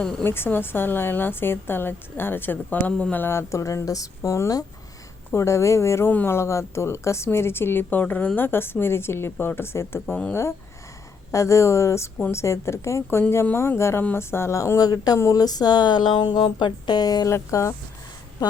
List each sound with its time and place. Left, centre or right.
0.0 s speech: centre
0.3 s a woman's voice: left
11.3 s a woman's voice: left
17.2 s a woman's voice: left